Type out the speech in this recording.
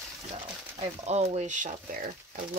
So I've always shopped there. I